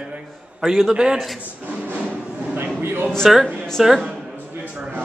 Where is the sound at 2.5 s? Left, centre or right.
Right.